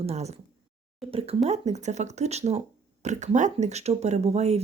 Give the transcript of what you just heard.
Назву. Прикметник – це фактично прикметник, що перебуває в